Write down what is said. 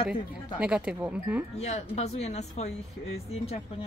Negatywu, tak. Negatywu. Mhm. Ja bazuję na swoich zdjęciach, ponieważ